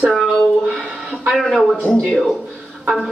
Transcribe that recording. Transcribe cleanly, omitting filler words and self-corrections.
So I don't know what to do. I'm